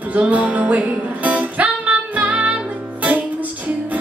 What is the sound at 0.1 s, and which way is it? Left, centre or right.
Music, right.